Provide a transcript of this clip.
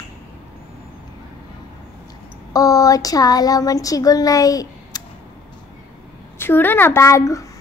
ఓ చాలా మంచిగా ఉన్నాయి. చూడు నా బ్యాగ్.